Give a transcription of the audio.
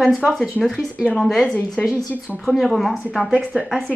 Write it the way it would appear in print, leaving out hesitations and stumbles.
Ransford, c'est une autrice irlandaise et il s'agit ici de son premier roman. C'est un texte assez